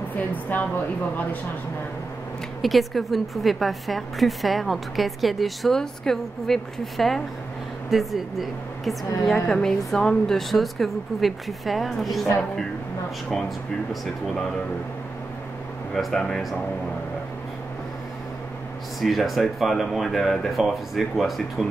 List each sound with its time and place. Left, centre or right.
0.1 s a woman's voice: left
2.6 s a woman's voice: centre
15.9 s speech: centre
18.9 s a woman's voice: centre